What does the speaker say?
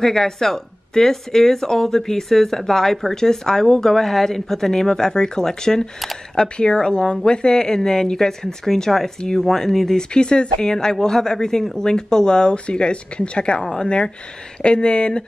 Okay guys, so this is all the pieces that I purchased. I will go ahead and put the name of every collection up here along with it, and then you guys can screenshot if you want any of these pieces, and I will have everything linked below so you guys can check out on there. And then